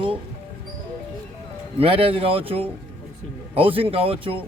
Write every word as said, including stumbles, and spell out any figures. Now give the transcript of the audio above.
Marriage కావచ్చు, housing కావచ్చు.